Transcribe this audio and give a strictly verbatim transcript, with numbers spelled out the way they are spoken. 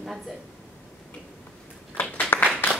That's it.